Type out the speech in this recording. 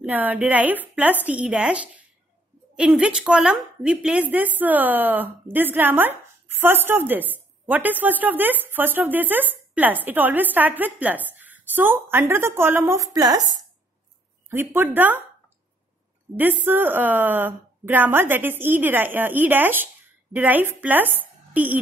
derive plus TE dash. In which column we place this grammar? First of this. What is first of this? First of this is plus. It always starts with plus. So under the column of plus, we put this grammar, that is E dash derive plus TE.